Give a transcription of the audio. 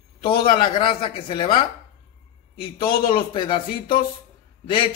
Toda la grasa que se le va y todos los pedacitos de